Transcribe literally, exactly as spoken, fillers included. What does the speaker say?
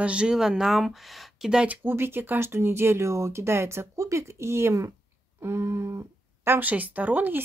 Предложила нам кидать кубики. Каждую неделю кидается кубик, и там шесть сторон есть.